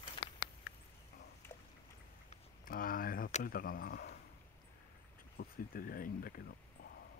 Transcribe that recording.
あー、餌取れたかな。ちょっとついてりゃいいんだけど。